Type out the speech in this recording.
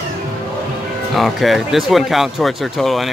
Okay, this wouldn't count towards her total anyway.